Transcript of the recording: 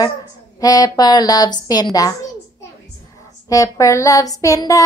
Pepper loves Penda. Pepper loves Penda.